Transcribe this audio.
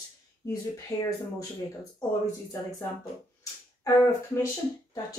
Use repairs on motor vehicles. Always use that example. Error of commission, that